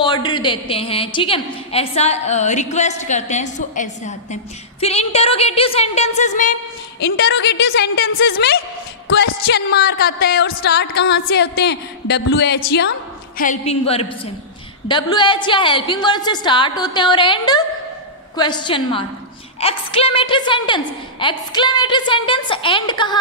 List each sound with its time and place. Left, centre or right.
0.0 s a woman's voice: centre
7.0 s music: left
13.4 s a woman's voice: left